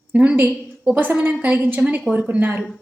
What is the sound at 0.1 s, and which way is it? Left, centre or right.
Speech, centre.